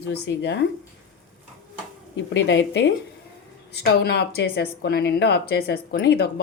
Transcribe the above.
జ్యూసీగా. ఇప్పుడు ఇదైతే స్టవ్ను ఆఫ్ చేసేసుకున్నానండి. ఆఫ్ చేసేసుకొని ఇది ఒక.